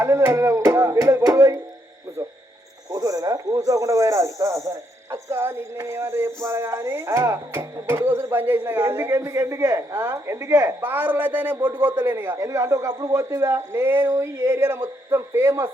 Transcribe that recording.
అల్లెలు అల్లెలు పిల్లలు పొద్దు పోయి కూర్చో. కూర్చోలేనా? కూర్చోకుండా పోయిరా. సరే. అక్క, నీకు నేను ఏమంటే చెప్పాలి కానీ బొట్టు కోసులు బంద్ చేసిన. ఎందుకు ఎందుకు ఎందుకే? ఆ? ఎందుకే? బార్లు అయితే నేను బొట్టు కొత్తలేను ఇక. ఎందుకంటే ఒకప్పుడు పోతుందా? నేను ఈ ఏరియాలో మొత్తం ఫేమస్.